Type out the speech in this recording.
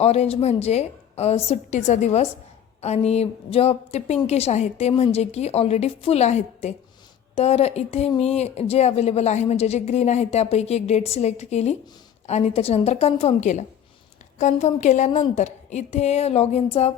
Orange म्हणजे सुट्टीचा दिवस आणि जेव्हा ते पिंकिश आहे ते म्हणजे की ऑलरेडी फुल आहेत ते. तर इथे मी जे अवेलेबल आहे, म्हणजे जे ग्रीन आहे, त्यापैकी एक डेट सिलेक्ट केली आणि त्याच्यानंतर कन्फर्म केलं. कन्फर्म केल्यानंतर इथे लॉग इनचा.